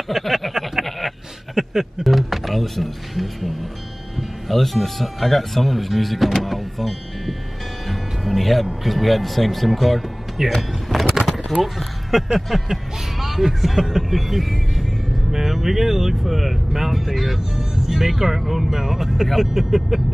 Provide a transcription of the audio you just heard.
I listen to this one. I listen to some, I got some of his music on my old phone when he had, because we had the same SIM card. Yeah. Cool. Man, we're gonna look for a mount thing. Make our own mount. Yep.